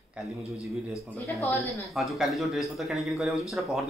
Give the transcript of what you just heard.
କାଲି ମୁଁ ଯେଉଁ ଯିବି ଡ୍ରେସ୍ ପତ୍ର, ହଁ, ଯେଉଁ କାଲି ଯେଉଁ ଡ୍ରେସ୍ ପତ୍ର କିଣାକିଣି କରିବାକୁ ଯିବି, ସେଟା ପହର।